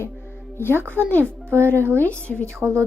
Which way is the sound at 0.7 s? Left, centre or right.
Right.